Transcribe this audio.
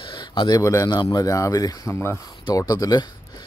അതേപോലെ തന്നെ നമ്മൾ രാവിലെ നമ്മളെ തോട്ടത്തിൽ